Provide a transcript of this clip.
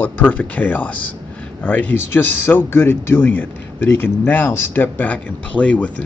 It perfect chaos. All right, he's just so good at doing it that he can now step back and play with it.